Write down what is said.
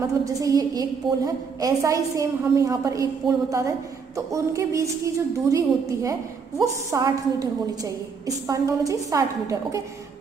मतलब जैसे ये एक पोल है, ऐसा ही सेम हम यहाँ पर एक पोल बता दें, तो उनके बीच की जो दूरी होती है वो 60 मीटर होनी चाहिए। स्पान होना चाहिए 60 मीटर, ओके।